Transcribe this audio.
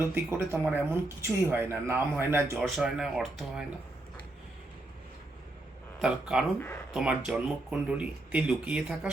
করে তোমার এমন কিছুই হয় না, নাম হয় না, যশ হয় না, অর্থ হয় না। তার কারণ তোমার জন্মকুণ্ডলীতে লুকিয়ে থাকা।